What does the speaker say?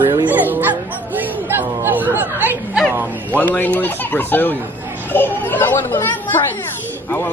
Really want to learn? One language, Brazilian. I want to learn French. I want.